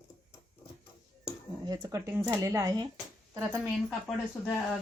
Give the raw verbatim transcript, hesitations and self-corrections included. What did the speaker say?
ह्याचं कटिंग झालेलं आहे. तर आता मेन कापड सुद्धा.